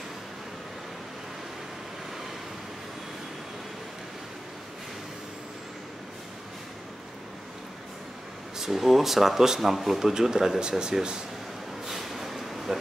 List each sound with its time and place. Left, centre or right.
8.7 s speech: centre
9.9 s speech: centre
11.8 s a sound: centre